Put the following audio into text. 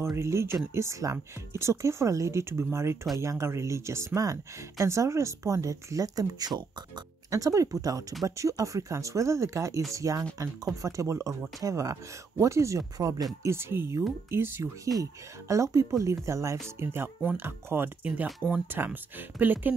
Religion, Islam, it's okay for a lady to be married to a younger religious man. And Zari responded, let them choke. And somebody put out, but you Africans, whether the guy is young and comfortable or whatever, what is your problem? Is he you? Is you he? Allow people live their lives in their own accord, in their own terms. Pelekeni.